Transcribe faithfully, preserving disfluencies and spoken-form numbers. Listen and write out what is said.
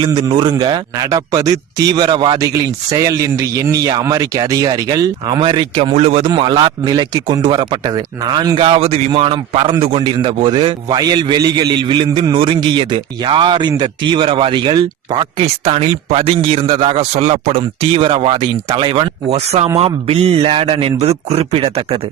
விழுந்து நொறுங்க, நடப்பது தீவிரவாதிகளின் செயல் என்று எண்ணிய அமெரிக்க அதிகாரிகள் அமெரிக்கா முழுவதும் அலர்ட் நிலைக்கு கொண்டு வரப்பட்டது. நான்காவது விமானம் பறந்து கொண்டிருந்த போது வயல் வெளிகளில் விழுந்து நொறுங்கியது. யார் இந்த தீவிரவாதிகள்? பாகிஸ்தானில் பதுங்கி இருந்ததாக சொல்லப்படும் தீவிரவாதியின் தலைவன் ஒசாமா பின் லேடன் என்பது குறிப்பிடத்தக்கது.